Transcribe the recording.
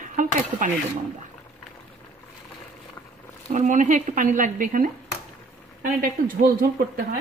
হালকা একটু পানি দেবো আমরা। আমার মনে হয় একটু পানি লাগবে এখানে, কারণ এটা একটু ঝোল ঝোল করতে হয়।